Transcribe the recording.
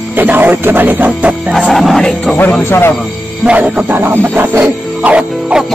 Tinawag kibalik aku. Assalamualaikum. Waalaikumsalam. Waalaikumsalam. Makasih. Awat, awat.